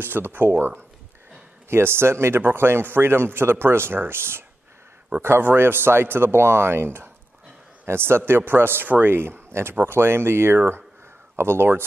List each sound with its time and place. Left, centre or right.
0.0 s a man's voice: right
8.8 s speech: right
9.1 s a man's voice: right